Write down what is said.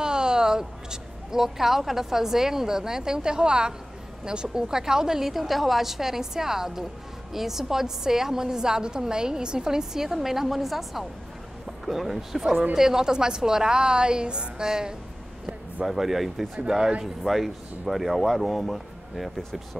Local, cada fazenda, né, tem um terroir. Né? O cacau dali tem um terroir diferenciado. E isso pode ser harmonizado também, isso influencia também na harmonização. Bacana, se falando. Ter notas mais florais, né? Vai variar a intensidade, vai variar o aroma, né, a percepção.